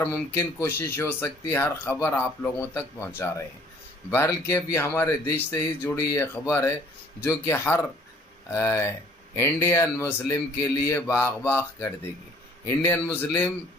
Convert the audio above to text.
मुमकिन कोशिश हो सकती है, हर खबर आप लोगों तक पहुंचा रहे हैं। बहरहाल ये हमारे देश से ही जुड़ी ये खबर है जो कि हर इंडियन मुस्लिम के लिए बाग बाग कर देगी। Indian Muslim.